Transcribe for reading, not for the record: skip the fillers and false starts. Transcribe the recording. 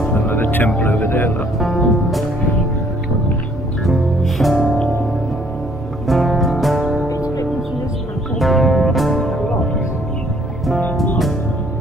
Another temple over there, look.